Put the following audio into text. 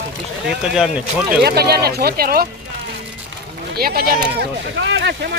1076. 1076 હો, 1076.